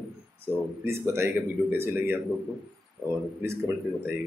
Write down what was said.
So please बताइएगा video कैसी लगी आप लोग को, और प्लीज़ कमेंट करके बताइएगा।